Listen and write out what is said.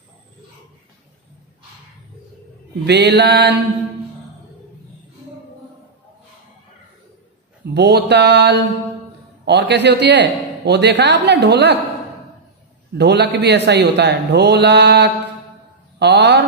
बेलन, बोतल। और कैसी होती है वो देखा है आपने, ढोलक। ढोलक भी ऐसा ही होता है, ढोलक। और।